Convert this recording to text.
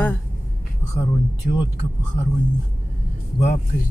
Похоронена, тетка похоронена, бабка.